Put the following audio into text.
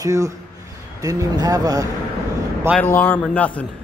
Didn't even have a bite alarm or nothing.